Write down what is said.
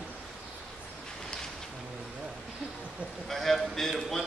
I have a bid of 1.